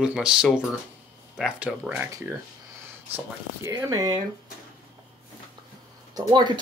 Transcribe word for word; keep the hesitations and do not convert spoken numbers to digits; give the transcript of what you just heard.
With my silver bathtub rack here. So I'm like, yeah, man. I like it.